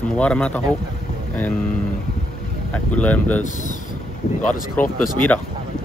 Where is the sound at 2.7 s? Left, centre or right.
Centre.